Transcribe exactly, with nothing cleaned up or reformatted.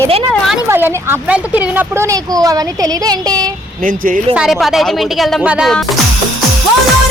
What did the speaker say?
ఏదైనా కానీ అవన్నీ అబ్బాయిలతో తిరిగినప్పుడు నీకు అవన్నీ తెలియదు ఏంటి? నేను చేయలేదు. సరే పద, అయితే మీ ఇంటికి వెళ్దాం పద.